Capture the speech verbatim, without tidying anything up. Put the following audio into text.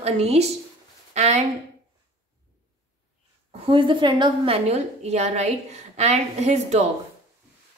Anish, and who is the friend of Manuel, yeah, right, and his dog.